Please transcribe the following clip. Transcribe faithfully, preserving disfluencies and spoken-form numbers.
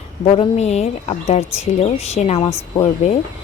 বড় মেয়ের আবদার ছিল সে নামাজ পড়বে।